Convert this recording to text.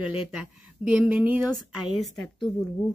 Violeta. Bienvenidos a esta tu burbuja.